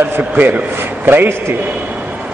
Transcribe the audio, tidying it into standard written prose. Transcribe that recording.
చెప్పారు. క్రైస్ట్.